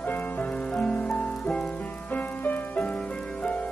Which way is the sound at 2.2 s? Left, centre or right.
Left.